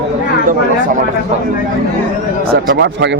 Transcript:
চারটা বাট ফাঁকে।